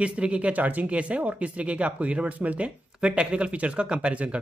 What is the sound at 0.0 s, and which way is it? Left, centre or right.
Speech, right.